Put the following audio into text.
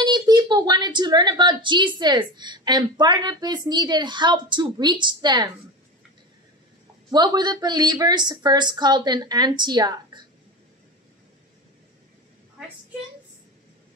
Many people wanted to learn about Jesus, and Barnabas needed help to reach them. What were the believers first called in Antioch? Christians?